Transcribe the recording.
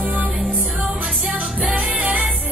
Too much of a badass.